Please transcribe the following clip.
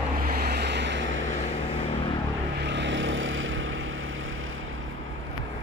(no speech)